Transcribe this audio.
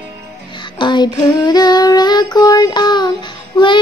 I put a record on.